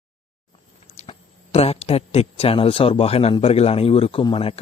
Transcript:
Tractor tech channel சார்பாக நண்பர்கள் அனைவருக்கும் வணக்கம்.